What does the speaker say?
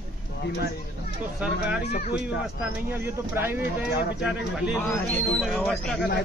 तो सरकार की कोई व्यवस्था नहीं है। अब ये तो प्राइवेट है, ये बेचारे भले लोग हैं, इन्होंने व्यवस्था कर।